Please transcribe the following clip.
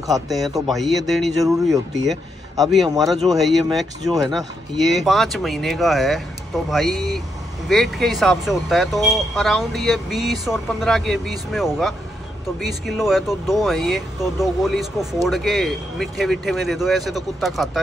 खाते हैं, तो भाई ये देनी ज़रूरी होती है। अभी हमारा जो है ये मैक्स जो है ना, ये 5 महीने का है, तो भाई वेट के हिसाब से होता है, तो अराउंड ये 20 और 15 के बीच में होगा। तो 20 किलो है तो 2 है ये, तो 2 गोली इसको फोड़ के मिठ्ठे विट्ठे में दे दो। ऐसे तो कुत्ता खाता।